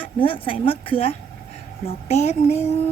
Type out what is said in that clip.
เนื้อใส่มะเขือ รอแป๊บนึง